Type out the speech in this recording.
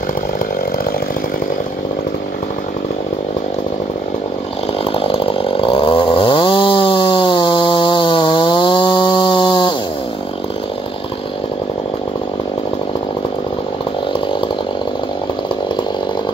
(no speech)